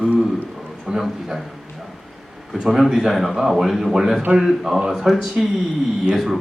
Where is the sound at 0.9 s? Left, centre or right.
Centre.